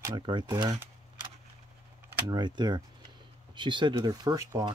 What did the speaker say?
Like right there and right there. She said to their first box.